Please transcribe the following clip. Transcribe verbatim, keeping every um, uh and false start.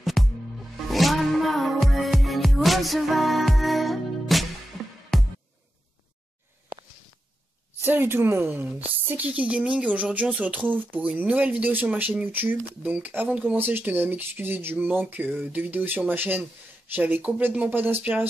One more word and you won't survive. Salut tout le monde, c'est Kiki Gaming et aujourd'hui on se retrouve pour une nouvelle vidéo sur ma chaîne YouTube. Donc avant de commencer, je tenais à m'excuser du manque de vidéos sur ma chaîne. J'avais complètement pas d'inspiration.